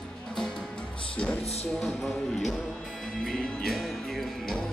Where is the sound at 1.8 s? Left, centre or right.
Centre.